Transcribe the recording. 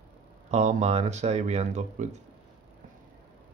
R minus A, we end up with.